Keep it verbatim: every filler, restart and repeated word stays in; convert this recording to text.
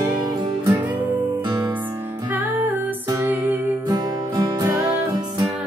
Grace, how sweet the sound.